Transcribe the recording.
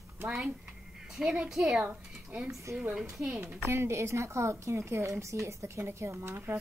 Mine Can I Kill MC Willie King. It's not called Can I Kill MC, it's the Can I Kill Minecraft.